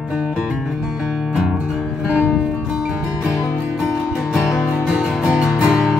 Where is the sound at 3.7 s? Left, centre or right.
Centre.